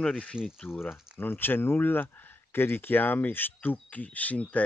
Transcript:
Rifinitura, non c'è nulla che richiami stucchi sintetici.